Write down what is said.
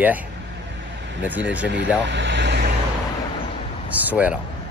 المدينة الجميلة الصويرة.